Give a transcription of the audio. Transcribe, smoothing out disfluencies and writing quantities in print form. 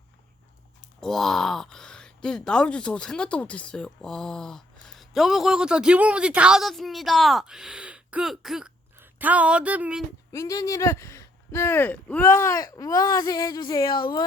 와, 이제 나올 줄 저 생각도 못했어요. 와. 여러분, 그리고 저 디볼무디 다 얻었습니다. 다 얻은 민준이를 네, 의왕하세요 해주세요.